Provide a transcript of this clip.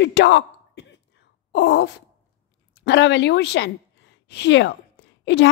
To talk of revolution here. It